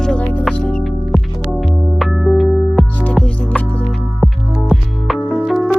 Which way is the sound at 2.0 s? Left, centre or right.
Centre.